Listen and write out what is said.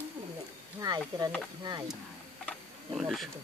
ឆ្ងាយច្រើនឆ្ងាយ។